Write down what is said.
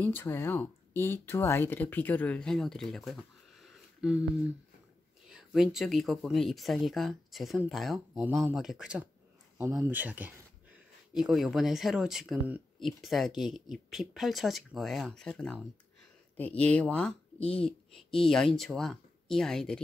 여인초예요. 이 두 아이들의 비교를 설명드리려고요. 왼쪽 이거 보면 잎사귀가 제 손 봐요. 어마어마하게 크죠? 어마무시하게. 이거 요번에 새로 지금 잎사귀 잎이 펼쳐진 거예요. 새로 나온. 근데 얘와 이 여인초와 이 아이들이.